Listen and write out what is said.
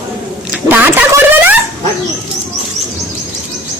Tata করবে না?